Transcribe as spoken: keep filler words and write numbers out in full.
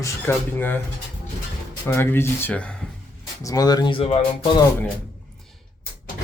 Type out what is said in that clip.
Już kabinę, no jak widzicie, zmodernizowaną ponownie.